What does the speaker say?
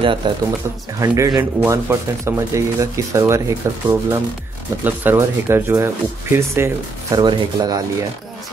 जाता है तो मतलब 101% समझ जाइएगा कि server hacker problem, मतलब सर्वर हैकर जो है वो फिर से सर्वर हैक लगा लिया है।